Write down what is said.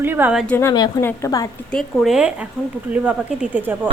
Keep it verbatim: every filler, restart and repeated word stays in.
পুটুলি বাবার জন্য আমি এখন একটা বাটিতে করে এখন পুটুলি বাবাকে দিতে যাব।